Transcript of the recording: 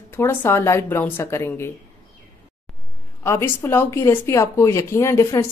थोड़ा सा light brown सा करेंगे। अब इस पुलाव की रेसिपी आपको यकीनन डिफरेंट।